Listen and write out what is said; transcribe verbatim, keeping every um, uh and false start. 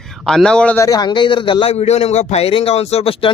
ಅನ್ನಗಳದಾರಿ. ಹಂಗ ಇದ್ರದ್ದೆಲ್ಲ ವಿಡಿಯೋ ನಿಮ್ಗೆ ಫೈರಿಂಗ್ ಒಂದ್ ಸ್ವಲ್ಪ ಸ್ಟಂಟ್.